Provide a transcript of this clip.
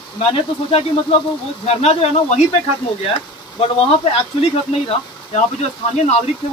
मैंने तो सोचा कि मतलब वो झरना जो है ना वहीं पे खत्म हो गया है, बट वहाँ पे एक्चुअली खत्म नहीं था। यहाँ पे जो स्थानीय नागरिक थे।